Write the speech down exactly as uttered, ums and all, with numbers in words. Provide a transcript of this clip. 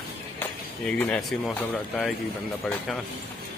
एक दिन ऐसे मौसम रहता है कि बंदा परेशान।